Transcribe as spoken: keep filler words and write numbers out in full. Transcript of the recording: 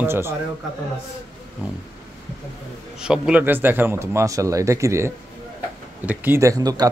পঞ্চাশ। সবগুলো ড্রেস দেখার মতো মাশাআল্লাহ। এটা কি রে, এটা কি দেখেন তো।